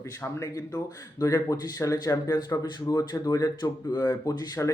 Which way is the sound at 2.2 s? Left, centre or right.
Left.